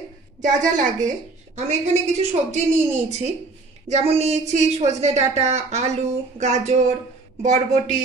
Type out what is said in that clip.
যা যা লাগে, আমি এখানে কিছু সবজি নিয়ে নিয়েছি। যেমন নিয়েছি সজনে ডাঁটা, আলু, গাজর, বরবটি।